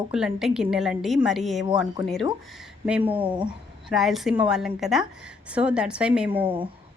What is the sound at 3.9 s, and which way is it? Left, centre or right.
A woman's voice, centre.